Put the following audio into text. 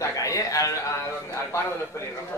La calle, al paro de los pelirrojos.